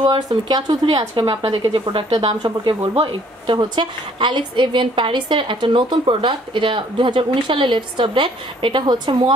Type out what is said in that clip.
Viewers, আমি কেয়া চৌধুরী। আজকে আমি আপনাদেরকে যে প্রোডাক্টের দাম সম্পর্কে বলবো, এটা হচ্ছে অ্যালেক্স এভিয়ান প্যারিসের একটা নতুন প্রোডাক্ট। এটা 2019 সালের লেটেস্ট আপডেট। এটা হচ্ছে মোয়া।